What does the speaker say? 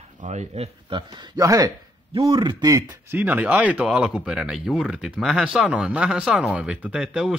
Ai että. Ja hei, jurtit! Siinä oli aito alkuperäinen jurtit. Mähän sanoin vittu, te ette.